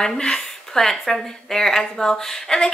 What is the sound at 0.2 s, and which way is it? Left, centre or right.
Speech, centre.